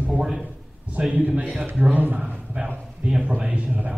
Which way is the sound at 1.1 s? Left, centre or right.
Right.